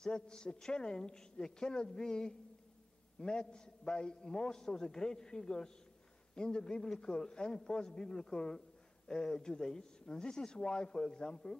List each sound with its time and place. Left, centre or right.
0.0 s a man's voice: left